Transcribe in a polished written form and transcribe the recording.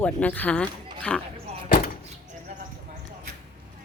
วดนะคะค่ะ